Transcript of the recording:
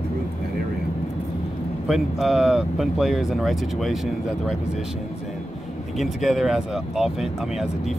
Improve in that area? Putting players in the right situations at the right positions and getting together as a offense. I mean, as a defense.